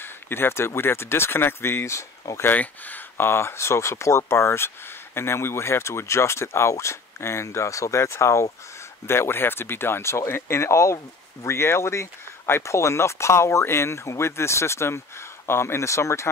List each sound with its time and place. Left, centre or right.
0.0 s speech: left
2.4 s speech: left
3.2 s speech: left
9.0 s speech: left